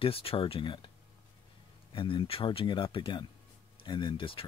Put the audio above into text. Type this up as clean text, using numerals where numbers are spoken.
Discharging it, and then charging it up again, and then discharging.